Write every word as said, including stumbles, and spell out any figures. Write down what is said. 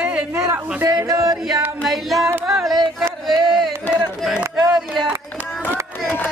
मेरा उड़े डोरिया महिला वाले कर वे, मेरा डोरिया।